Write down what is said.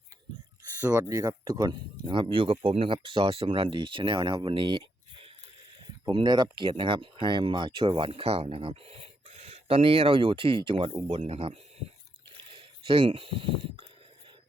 สวัสดีครับทุกคนนะครับอยู่กับผมนะครับซอสมรันดี Channel นะครับ วันนี้ ผมได้รับเกียรตินะครับ ให้มาช่วยหว่านข้าวนะครับ ตอนนี้เราอยู่ที่จังหวัดอุบลนะครับ ซึ่ง